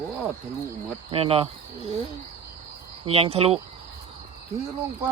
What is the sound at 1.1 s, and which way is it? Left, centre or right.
Speech, centre.